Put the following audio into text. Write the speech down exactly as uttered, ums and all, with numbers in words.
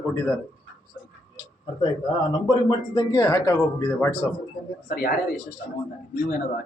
ಕೊಟ್ಟಿದ್ದಾರೆ. ಅರ್ಥ ಆಯ್ತಾ? ಆ ನಂಬರಿಗೆ ಮಾಡ್ತಿದ್ದಂಗೆ ಹ್ಯಾಕ್ ಆಗೋಗ್ಬಿಟ್ಟಿದೆ ವಾಟ್ಸಪ್. ಸರ್, ಯಾರ್ಯಾರು ಎಷ್ಟೆಷ್ಟು ಅಮೌಂಟ್ ಹಾಕಿ, ನೀವು ಏನಾದ್ರು?